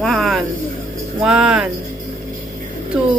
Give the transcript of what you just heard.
1, 1, 2.